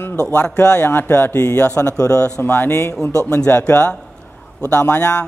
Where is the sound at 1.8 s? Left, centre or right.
Left.